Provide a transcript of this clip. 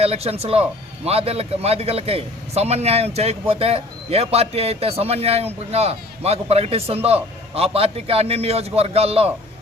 ఎలక్షన్స్లో మాదిగలకి సమన్యాయం చేయకపోతే ఏ పార్టీ అయితే సమన్యాయంగా మాకు ప్రకటిస్తుందో ఆ పార్టీకి అన్ని నియోజకవర్గాల్లో.